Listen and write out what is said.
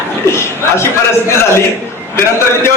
अशी परिस्थिती झाली. त्यानंतर.